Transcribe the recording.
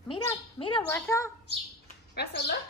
Mira, mira, Russell. Russell, look.